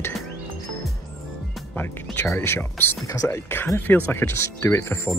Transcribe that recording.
Like charity shops, because it kind of feels like I just do it for fun.